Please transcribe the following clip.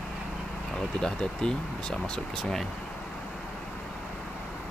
Kalau tidak hati-hati bisa masuk ke sungai.